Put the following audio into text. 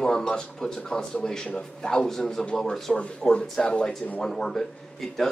Elon Musk puts a constellation of thousands of low Earth orbit satellites in one orbit. It does.